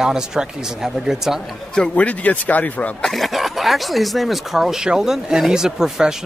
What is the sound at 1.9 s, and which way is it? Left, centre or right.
Speech, centre.